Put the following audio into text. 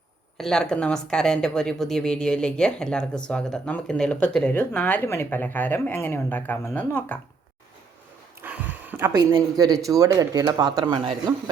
എല്ലാവർക്കും നമസ്കാരം. എന്റെ ഒരു പുതിയ വീഡിയോയിലേക്ക് എല്ലാവർക്കും സ്വാഗതം. നമുക്കിന്ന് എളുപ്പത്തിലൊരു 4 മണി പലഹാരം എങ്ങനെ ഉണ്ടാക്കാമെന്ന് നോക്കാം. അപ്പോൾ ഇന്ന് എനിക്കൊരു ചുവട് കട്ടിയുള്ള പാത്രം വേണമായിരുന്നു.